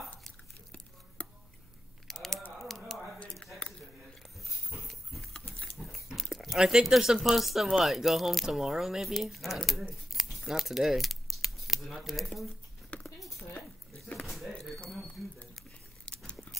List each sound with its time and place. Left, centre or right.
1.2 s tick-tock: centre
2.0 s a sound: centre
4.5 s dog: centre
6.1 s speech: centre
10.3 s keys jangling: centre
13.0 s cutlery: centre
14.2 s a sound: centre